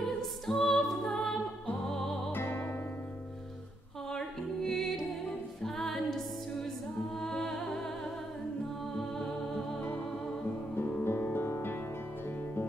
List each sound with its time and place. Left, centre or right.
0.0 s music: centre
2.3 s music: left
4.1 s music: centre
10.8 s music: left